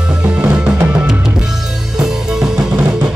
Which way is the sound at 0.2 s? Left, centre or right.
Centre.